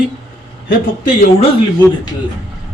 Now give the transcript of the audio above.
हे फक्त एवढंच लिंबू घेतलेलं आहे.